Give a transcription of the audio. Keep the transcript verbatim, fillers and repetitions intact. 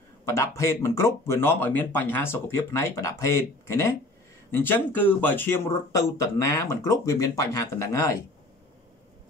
ប្រដាប់ភេទមិនគ្រប់ វានាំឲ្យមានបញ្ហាសុខភាពផ្នែកប្រដាប់ភេទ ឃើញទេ? អញ្ចឹងគឺបើឈាមរត់ទៅតាណាមិនគ្រប់ វាមានបញ្ហាតំណឹងហើយ។